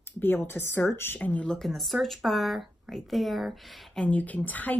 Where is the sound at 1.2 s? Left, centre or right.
Left.